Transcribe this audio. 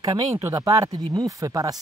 Da parte di muffe parassitarie.